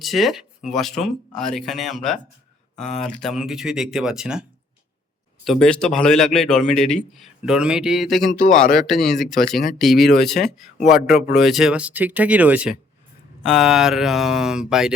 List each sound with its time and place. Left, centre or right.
0.0 s a man's voice: centre
5.5 s a man's voice: centre
8.3 s speech: left
8.7 s a man's voice: centre